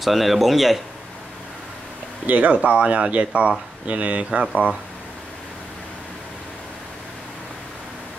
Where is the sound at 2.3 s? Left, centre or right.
Right.